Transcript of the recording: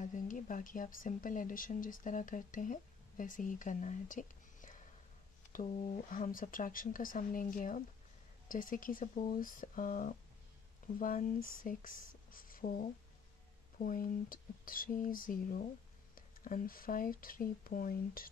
देंगे, बाकी आप सिंपल एडिशन जिस तरह करते हैं वैसे ही करना है, ठीक। तो हम सब्ट्रैक्शन का सम लेंगे अब, जैसे कि सपोज़ 164.30 and 53.